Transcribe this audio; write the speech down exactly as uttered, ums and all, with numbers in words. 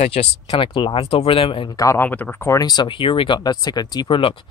I just kinda glanced over them and got on with the recording. So here we go. Let's take a deeper look.